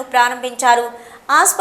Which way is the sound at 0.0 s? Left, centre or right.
Centre.